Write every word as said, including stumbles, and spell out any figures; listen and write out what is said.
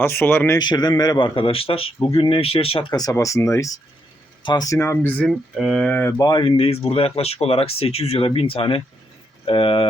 Solar Nevşehir'den merhaba arkadaşlar. Bugün Nevşehir Çat kasabasındayız. Tahsin abimizin e, bağ evindeyiz. Burada yaklaşık olarak sekiz yüz ya da bin tane e,